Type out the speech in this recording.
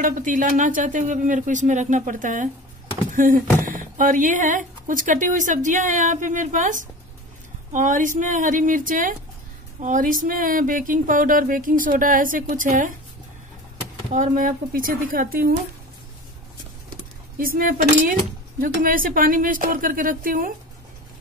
पतीला ना चाहते हुए भी मेरे को इसमें रखना पड़ता है। और ये है कुछ कटी हुई सब्जियां हैं यहाँ पे मेरे पास, और इसमें हरी मिर्चें, और इसमें baking powder, baking soda, ऐसे कुछ है। और मैं आपको पीछे दिखाती हूँ। इसमें पनीर जो कि मैं इसे पानी में स्टोर करके रखती हूँ।